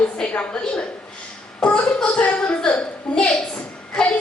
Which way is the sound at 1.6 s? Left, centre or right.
Left.